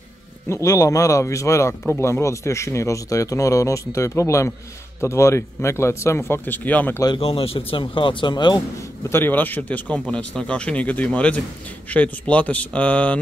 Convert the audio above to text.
Nu, lielā mērā visvairāk problēma rodas tieši šinī rozetē. Ja tu norauj nost un tev ir problēma, tad vari meklēt cemu. Faktiski jāmeklē ir galvenais ir CMH, CML, bet arī var atšķirties komponents. Tā kā šinī gadījumā redzi, šeit uz plates.